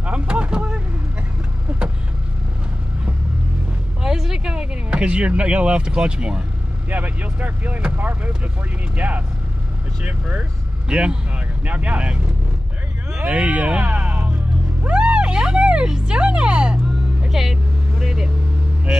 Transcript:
I'm buckling. Why isn't it going anywhere? Because you're not gonna let off the clutch more. Yeah, but you'll start feeling the car move before you need gas. Is she in first? Yeah. Oh, okay. Now gas. There you go. There you go. Yeah. Woo, Amber's doing it. Okay, what do I do?